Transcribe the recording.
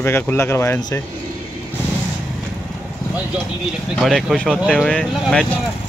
रुपये का खुला करवाया इनसे, बड़े खुश होते हुए। मैच।